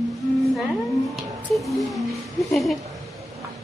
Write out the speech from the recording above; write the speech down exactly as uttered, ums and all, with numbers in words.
Ah.